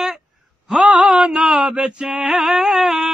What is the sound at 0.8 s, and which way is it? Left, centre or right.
Mantra, right.